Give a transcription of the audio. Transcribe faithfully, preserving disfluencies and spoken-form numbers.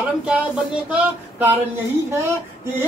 कारण क्या है बनने का? कारण यही है कि।